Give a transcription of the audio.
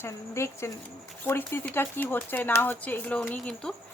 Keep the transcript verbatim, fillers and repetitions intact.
দেখছেন পরিস্থিতিটা কি হচ্ছে না হচ্ছে, এগুলো উনি কিন্তু।